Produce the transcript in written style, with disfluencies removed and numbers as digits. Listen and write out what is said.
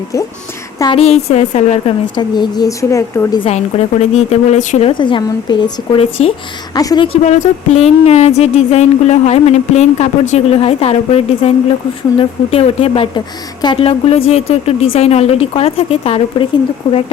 তারই এই সালোয়ার কামিজটা দিয়ে গিয়েছিল, একটু ডিজাইন করে করে দিতে বলেছিল, তো যেমন পেরেছি করেছি। আসলে কি বলতো, প্লেন যে ডিজাইনগুলো হয়, মানে প্লেন কাপড় যেগুলো হয় তার উপরে ডিজাইনগুলো খুব সুন্দর ফুটে ওঠে, বাট ক্যাটলগগুলো যেহেতু একটু ডিজাইন অলরেডি করা থাকে তার উপরে কিন্তু খুব একটা।